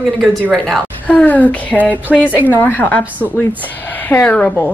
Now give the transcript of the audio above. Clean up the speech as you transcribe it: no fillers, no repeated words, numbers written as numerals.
I'm gonna go do right now. Okay, please ignore how absolutely terrible